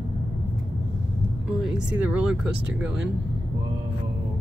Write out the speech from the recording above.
Well, you see the roller coaster going. Whoa.